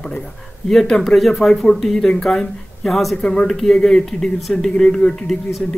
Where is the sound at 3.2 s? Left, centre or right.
Left.